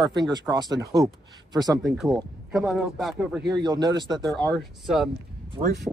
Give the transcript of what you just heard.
Our fingers crossed and hope for something cool. Come on back over here. You'll notice that there are some roof